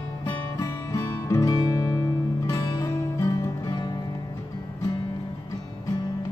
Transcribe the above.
(no speech)